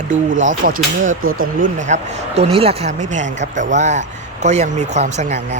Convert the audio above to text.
ดูล้อ Fortuner ตัวตรงรุ่นนะครับ ตัวนี้ราคาไม่แพงครับ แต่ว่าก็ยังมีความสง่างาม